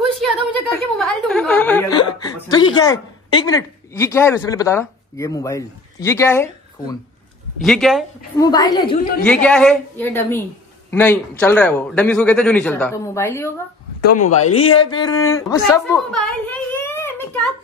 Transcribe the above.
खुश किया था मुझे करके मोबाइल दूंगा। तो ये क्या है? एक मिनट, ये क्या है वैसे पहले बताना। ये मोबाइल। ये क्या है? फोन। ये क्या है? मोबाइल है, झूठ। ये क्या है? ये डमी। नहीं चल रहा है वो डमी, इसको कहते हैं जो नहीं चलता। तो मोबाइल ही होगा। तो मोबाइल ही है फिर। वो सब मोबाइल है ये। मैं क्या।